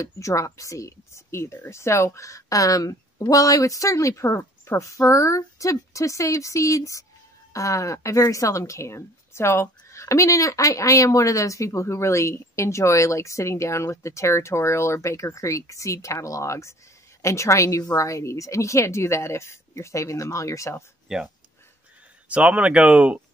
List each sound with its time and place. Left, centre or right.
0.0 s a woman's voice: left
21.1 s speech: centre
22.3 s speech: centre